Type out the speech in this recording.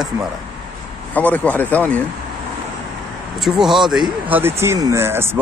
مثمرة. حوريك واحدة ثانية. شوفوا هذه تين.